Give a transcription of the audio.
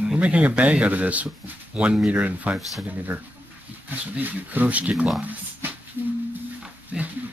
We're making a bag out of this 1 meter and 5 centimeter furoshiki cloth.